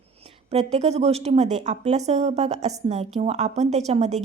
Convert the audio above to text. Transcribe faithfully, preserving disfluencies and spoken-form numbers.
प्रत्येकच गोष्टीमध्ये आपला सहभाग असणं किंवा आपण त्याच्यामध्ये.